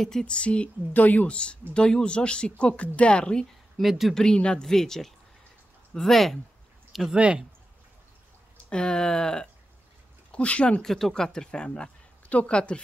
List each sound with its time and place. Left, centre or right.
0.0 s a woman's voice: centre
3.8 s speech: centre
4.1 s speech: centre
6.9 s a sound: centre
7.2 s speech: right
8.6 s a woman's voice: centre
10.8 s a woman's voice: centre